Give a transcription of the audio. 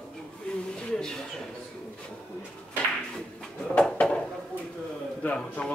Времени терять. Да, там.